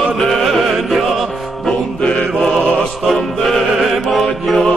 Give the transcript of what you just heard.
Neña, ¿dónde vas tan de mañana?